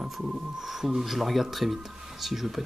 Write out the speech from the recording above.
Faut que je le regarde très vite si je veux pas.